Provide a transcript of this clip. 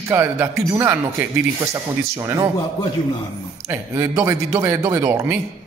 Da più di un anno che vivi in questa condizione, no? Quasi un anno. Dove dormi?